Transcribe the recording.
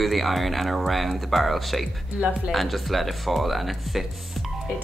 The iron and around the barrel shape. Lovely. And just let it fall, and it sits. It